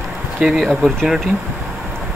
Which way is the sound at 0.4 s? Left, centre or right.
Centre.